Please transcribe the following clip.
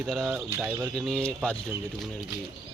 তারা ড্রাইভারকে নিয়ে পাঁচজন যেটুকুনি আর কি।